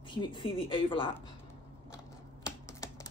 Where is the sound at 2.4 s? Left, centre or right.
Centre.